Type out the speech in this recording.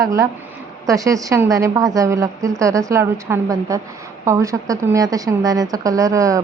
लागला तसेच शेंगदाणे भाजावे लागतील तरच लाडू छान बनतात. पाहू शकता तुम्ही आता शेंगदाण्याचा कलर.